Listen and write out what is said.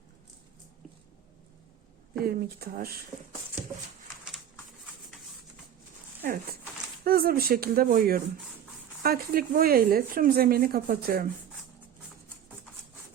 Bir miktar. Evet. Hızlı bir şekilde boyuyorum. Akrilik boya ile tüm zemini kapatıyorum.